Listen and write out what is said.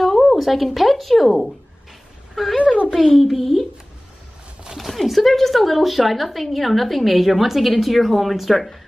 Hello, so I can pet you. Hi, little baby. Okay, so they're just a little shy, nothing, you know, nothing major. Once they get into your home and start